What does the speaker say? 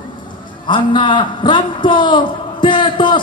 Anna rampo te to.